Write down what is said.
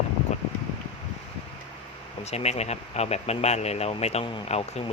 กด ผมใช้ Mac เลยครับ เอาแบบบ้านๆเลย เราไม่ต้องเอาเครื่องมือ